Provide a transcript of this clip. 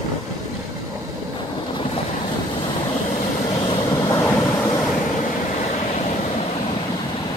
(no speech)